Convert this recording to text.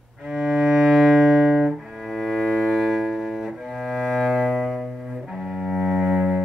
(no speech)